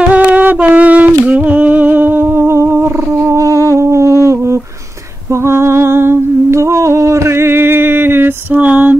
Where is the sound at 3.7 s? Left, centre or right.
Right.